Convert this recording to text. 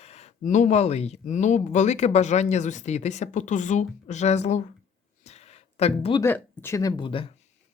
Ну, малий, ну, велике бажання зустрітися по тузу жезлов. Так буде чи не буде?